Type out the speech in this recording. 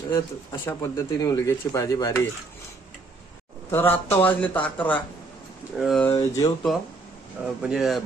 अशा पद्धतीने हुलग्याची भाजी भारी आहे. तर आत्ता वाजले तर 11. जेवतो, म्हणजे.